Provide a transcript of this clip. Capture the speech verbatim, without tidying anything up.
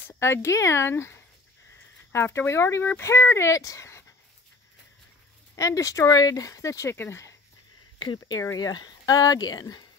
Again, after we already repaired it and destroyed the chicken coop area again.